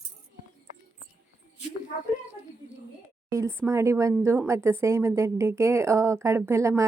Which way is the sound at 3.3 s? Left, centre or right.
Centre.